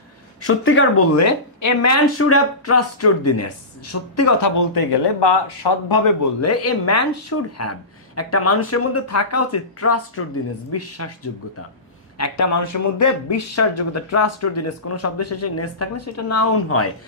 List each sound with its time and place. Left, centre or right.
0.4 s speech: left
4.7 s speech: left
6.4 s speech: left
12.2 s speech: left